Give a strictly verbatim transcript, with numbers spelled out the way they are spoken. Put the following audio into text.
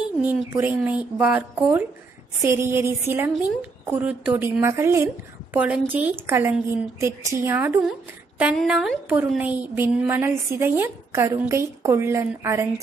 நின் புரைமை வார்கோல் செறியரி சிலம்பின் குறுதொடி மகளிர் பொலஞ்செய் கழங்கின் தெற்றி யாடும் தன்னான் பொருநை வெண்மணல் சிதையக் கருங்கைக் கொல்லன் அறஞ்.